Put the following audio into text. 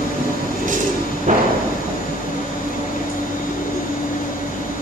(no speech)